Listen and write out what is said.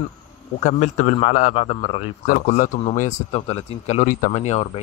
وكملت بالمعلقه بعد ما الرغيف خلص. كلها 836 كالوري، 48.